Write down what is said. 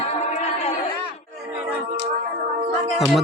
అమ్మ.